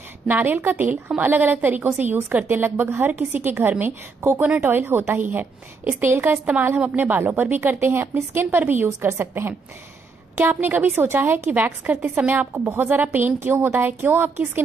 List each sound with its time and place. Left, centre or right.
0.3 s a woman's voice: right